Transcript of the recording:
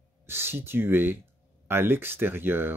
Situé à l'extérieur.